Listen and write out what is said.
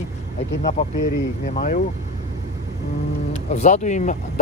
aj keď na papieri ich nemajú. Vzadu im